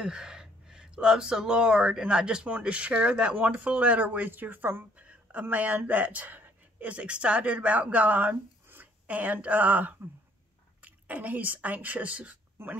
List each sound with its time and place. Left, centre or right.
0.0 s speech: centre; by 4.8 s right
4.9 s speech: right